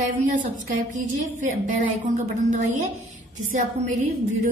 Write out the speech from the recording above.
Subscribe कीजिए, फिर bell icon का बटन दबाइए जिससे आपको मेरी वीडियो।